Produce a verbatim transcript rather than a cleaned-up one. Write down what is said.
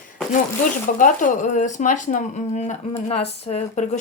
Ну, дуже багато е, смачно м, нас е, пригощають.